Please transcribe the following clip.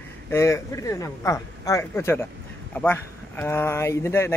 ആ കൊച്ചേട്ടാ, അപ്പം ഇതിന്റെ.